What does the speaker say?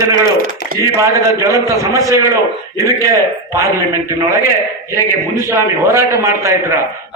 ಈ ಭಾಗದ ಜ್ವಲಂತ ಸಮಸ್ಯೆಗಳು, ಇದಕ್ಕೆ ಪಾರ್ಲಿಮೆಂಟಿನೊಳಗೆ ಹೇಗೆ ಮುನಿಸ್ವಾಮಿ ಹೋರಾಟ ಮಾಡ್ತಾ ಇದ್ರ.